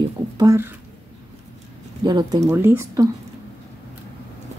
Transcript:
A ocupar. Ya lo tengo listo.